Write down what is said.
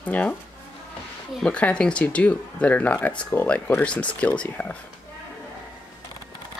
Yeah? Yeah. What kind of things do you do that are not at school? Like, what are some skills you have?